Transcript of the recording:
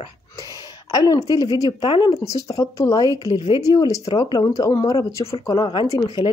قبل ما نبتدي الفيديو بتاعنا ما تنسوش تحطوا like للفيديو والاشتراك لو انتوا أول مرة بتشوفوا القناة عندي من خلال.